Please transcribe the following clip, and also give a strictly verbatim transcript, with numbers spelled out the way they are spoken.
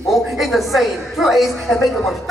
In the same place and make them.